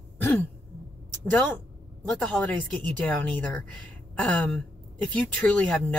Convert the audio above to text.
Don't let the holidays get you down either. If you truly have no